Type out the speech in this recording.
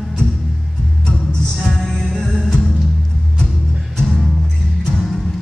Desire.